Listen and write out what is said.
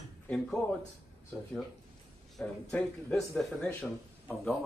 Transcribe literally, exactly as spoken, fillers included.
In court, so if you um, take this definition of the.